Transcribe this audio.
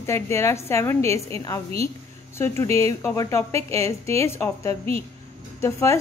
That there are 7 days in a week. So today our topic is days of the week. The first